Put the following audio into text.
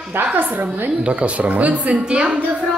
Dacă să rămâni? Dacă să rămân. Cât suntem?